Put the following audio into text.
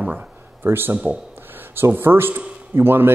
Very simple. So first, you want to make